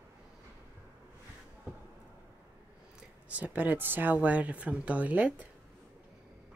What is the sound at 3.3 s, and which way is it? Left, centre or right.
Speech, right.